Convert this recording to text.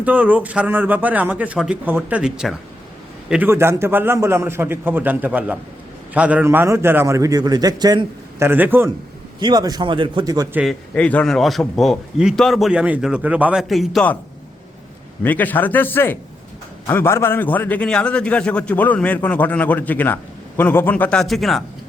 তো রোগ সারানোর ব্যাপারে আমাকে সঠিক খবরটা দিচ্ছে না, এটুকু জানতে পারলাম বলে আমরা সঠিক খবর জানতে পারলাম। সাধারণ মানুষ যারা আমার ভিডিওগুলি দেখছেন তারা দেখুন কীভাবে সমাজের ক্ষতি করছে এই ধরনের অসভ্য ইতর বলি আমি এই লোকের। বাবা একটা ইতর মেয়েকে সারাতে এসছে। আমি বারবার ঘরে ডেকে নিয়ে আলাদা জিজ্ঞাসা করছি, বলুন মেয়ের কোনো ঘটনা ঘটেছে কিনা, কোনো গোপন কথা আছে কিনা।